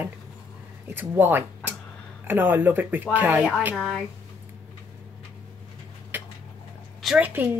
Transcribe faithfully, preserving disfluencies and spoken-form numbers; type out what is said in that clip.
It's white, and I love it with cake. Wait, I know. Dripping.